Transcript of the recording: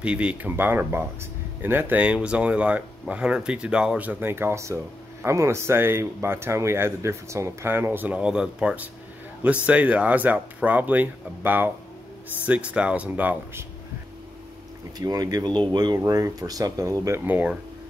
PV combiner box. And that thing was only like $150, I think, also. I'm going to say by the time we add the difference on the panels and all the other parts, let's say that I was out probably about $6,000. If you want to give a little wiggle room for something a little bit more.